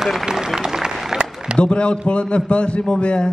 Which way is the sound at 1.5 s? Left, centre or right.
Left.